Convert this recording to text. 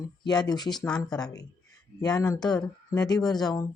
या दिवशी स्नान करावे. यानंतर नदीवर जाऊन.